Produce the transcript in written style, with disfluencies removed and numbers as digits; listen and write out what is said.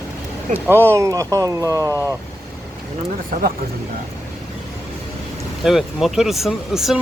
Allah Allah. Ben onları sabah kırdım daha. Evet, motor ısınma.